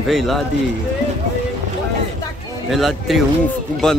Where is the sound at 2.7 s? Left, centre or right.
Centre.